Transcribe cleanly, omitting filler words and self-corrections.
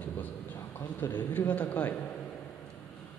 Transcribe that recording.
てか、ジャカルタレベルが高い。